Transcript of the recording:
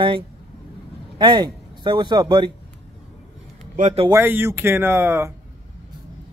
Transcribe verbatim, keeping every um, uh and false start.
Ang. Ang, say what's up, buddy. But the way you can uh,